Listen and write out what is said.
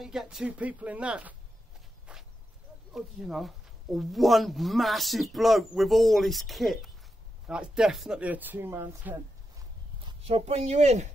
You get two people in that, you know, or one massive bloke with all his kit. That's definitely a two-man tent. Shall I bring you in?